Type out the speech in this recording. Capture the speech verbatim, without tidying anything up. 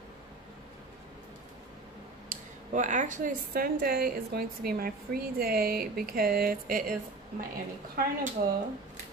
Well, actually, Sunday is going to be my free day because it is Miami Carnival.